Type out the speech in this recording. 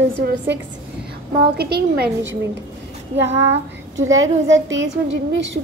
06 marketing management. यहाँ जुलाई 2023 में जिन भी।